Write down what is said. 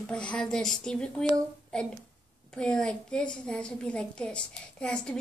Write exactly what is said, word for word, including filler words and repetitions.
But have the steering wheel and put it like this. It has to be like this. It has to be.